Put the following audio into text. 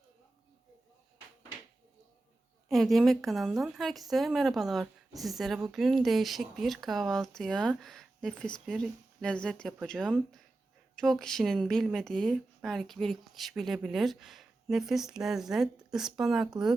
Evde Yemek kanalından herkese merhabalar. Sizlere bugün değişik bir kahvaltıya nefis bir lezzet yapacağım. Çoğu kişinin bilmediği, belki bir iki kişi bilebilir. Nefis lezzet ıspanaklı.